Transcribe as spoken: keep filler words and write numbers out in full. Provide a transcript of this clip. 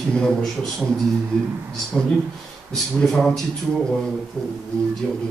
Films et la brochure sont di- disponibles. Mais si vous voulez faire un petit tour euh, pour vous dire deux.